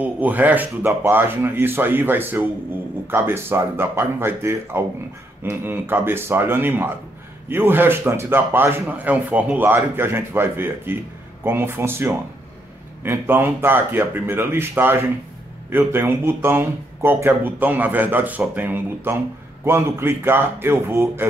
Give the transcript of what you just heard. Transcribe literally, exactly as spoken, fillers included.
O resto da página, isso aí vai ser o, o, o cabeçalho da página, vai ter algum, um, um cabeçalho animado. E o restante da página é um formulário que a gente vai ver aqui como funciona. Então tá aqui a primeira listagem, eu tenho um botão, qualquer botão, na verdade só tem um botão. Quando clicar eu vou